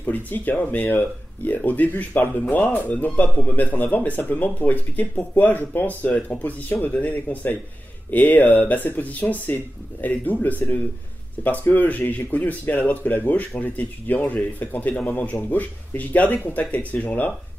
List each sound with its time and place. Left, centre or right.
0.0 s speech: left